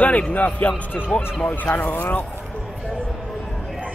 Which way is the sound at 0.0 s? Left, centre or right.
Left.